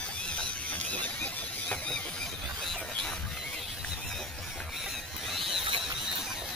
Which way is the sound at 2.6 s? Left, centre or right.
Centre.